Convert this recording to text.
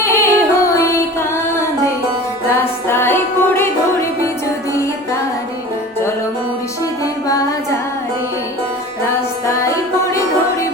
হই কাঁদে, রাস্তায় পড়ে ধরবি যদি তারে, চলো মুর্শিদের বাজারে। রাস্তায় পড়ে ধরবি।